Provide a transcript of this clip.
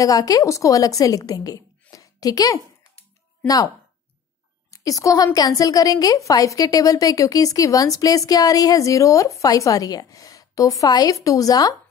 लगा के उसको अलग से लिख देंगे, ठीक है। नाउ इसको हम कैंसिल करेंगे 5 के टेबल पे, क्योंकि इसकी वंस प्लेस क्या आ रही है, 0 और 5 आ रही है। तो 5 2 ज़ा।